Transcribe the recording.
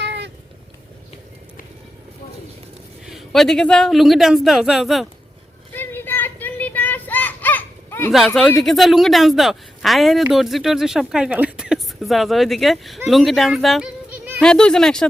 ওইদিকে যাও, লুঙ্গি ডান্স দাও, যাও যাও যাও যাও, ওইদিকে যাও, লুঙ্গি ডান্স দাও। হাই হাই রে, দর্জি টর্জি সব খাই ফেলাইতেছে। যাও যাও, ওইদিকে লুঙ্গি ডান্স দাও। হ্যাঁ, দুইজন একসাথে।